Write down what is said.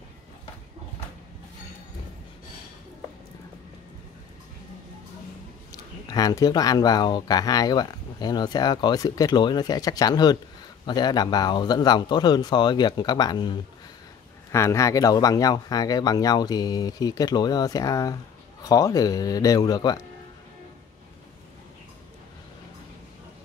Hàn thiếc nó ăn vào cả hai các bạn, thế nó sẽ có sự kết nối, nó sẽ chắc chắn hơn, nó sẽ đảm bảo dẫn dòng tốt hơn so với việc các bạn hàn hai cái đầu nó bằng nhau. Hai cái bằng nhau thì khi kết nối nó sẽ khó để đều được các bạn.